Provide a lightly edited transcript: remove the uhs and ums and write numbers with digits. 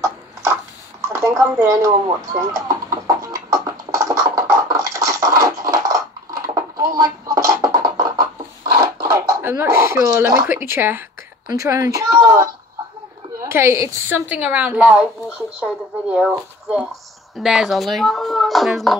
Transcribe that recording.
I think I'm the only one watching. Oh my god. Okay. I'm not sure. Let me quickly check. I'm trying to check. Okay, it's something around here. Live, you should show the video of this. There's Ollie. There's Laura.